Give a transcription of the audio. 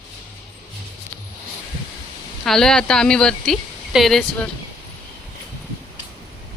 आलोय आता आम्ही वरती टेरेसवर.